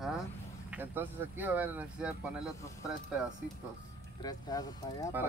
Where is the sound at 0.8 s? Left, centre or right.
Centre.